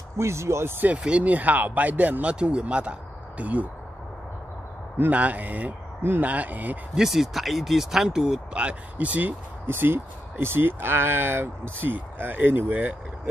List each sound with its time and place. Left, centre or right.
0.2 s speech: right
0.7 s speech: right
4.9 s speech: right
7.0 s speech: centre
8.6 s speech: right
9.7 s speech: right